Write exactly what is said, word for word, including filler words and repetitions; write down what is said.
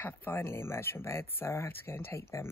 Have finally emerged from bed, so I have to go and take them.